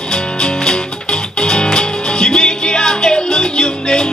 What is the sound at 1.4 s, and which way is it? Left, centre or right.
Music, centre.